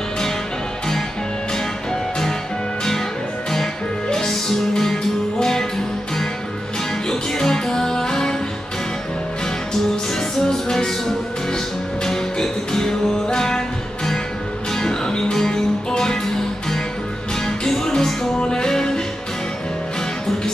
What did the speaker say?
Solo en tu boca yo quiero acabar todos esos besos que te quiero dar. A mí no me importa que duermas con él, porque.